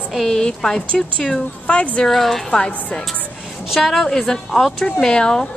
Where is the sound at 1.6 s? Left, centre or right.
Left.